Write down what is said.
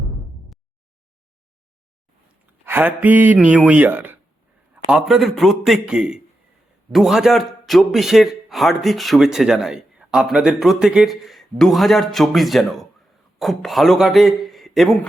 Happy new year. আপনাদের প্রত্যেককে 2024-এর হার্দিক শুভেচ্ছা জানাই। আপনাদের প্রত্যেকের 2024 যেন খুব ভালো কাটে এবং।